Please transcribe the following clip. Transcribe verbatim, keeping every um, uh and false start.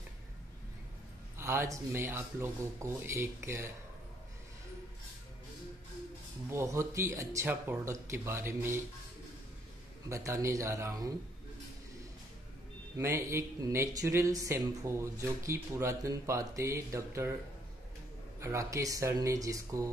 आज मैं आप लोगों को एक बहुत ही अच्छा प्रोडक्ट के बारे में बताने जा रहा हूँ। मैं एक नेचुरल शैम्पू जो कि पुरातन पाते डॉक्टर राकेश सर ने जिसको।